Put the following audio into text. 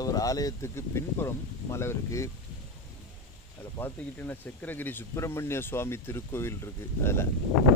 ஒரு ஆலயத்துக்கு பின்புறம் மலை இருக்குது. அதில் பார்த்துக்கிட்டீங்கன்னா சக்கரகிரி சுப்பிரமணிய சுவாமி திருக்கோவில் இருக்குது. அதில்.